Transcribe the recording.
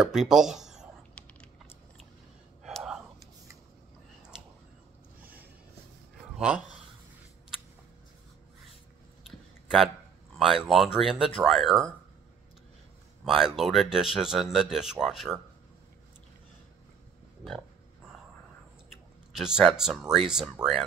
People. Well, got my laundry in the dryer, my load of dishes in the dishwasher. Just had some Raisin Bran.